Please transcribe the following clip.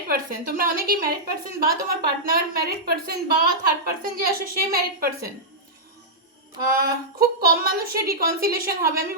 Person, তোমরা অনেকেই married person বা তোমার partner married person বা থার্ড পার্সন যে আসে সে ম্যারিড পার্সন। খুব কম মানুষের রিকনসিলিয়েশন হবে। আমি।